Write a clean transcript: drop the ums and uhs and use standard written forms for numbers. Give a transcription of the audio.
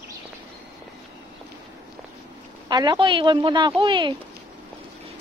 Kala ko, iwan mo na ako eh.